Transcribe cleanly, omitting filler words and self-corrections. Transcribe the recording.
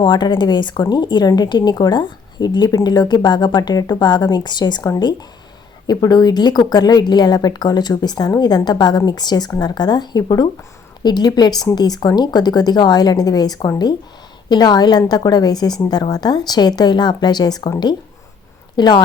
Water అనేది వేసుకొని ఈ రెండింటిని కూడా ఇడ్లీ పిండిలోకి బాగా పట్టేటట్టు బాగా మిక్స్ చేసుకోండి. ఇప్పుడు ఇడ్లీ కుక్కర్లో ఇడ్లీలు ఎలా పెట్టుకోవాలో చూపిస్తాను. ఇదంతా బాగా మిక్స్ చేసుకున్నారు కదా. ఇప్పుడు ఇడ్లీ ప్లేట్స్ని తీసుకొని కొద్ది కొద్దిగా ఆయిల్ అనేది వేసుకోండి. ఇలా ఆయిల్ అంతా కూడా వేసేసిన తర్వాత చేతితో ఇలా అప్లై చేసుకోండి. ఇలా.